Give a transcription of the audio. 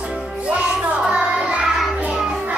Głośno!